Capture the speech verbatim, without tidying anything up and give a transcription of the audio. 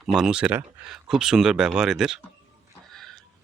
মানুষেরা, খুব সুন্দর ব্যবহার এদের।